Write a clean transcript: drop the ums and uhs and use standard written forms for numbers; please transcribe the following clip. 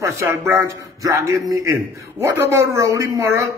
Special Branch dragging me in. What about Rowley Morrell?